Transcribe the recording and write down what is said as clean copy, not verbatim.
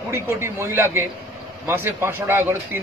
20 কোটি মহিলাকে মাসে 500 টাকা করে 3